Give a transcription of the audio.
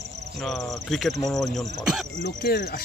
Cricket মনোরঞ্জন পাবে। লোকের।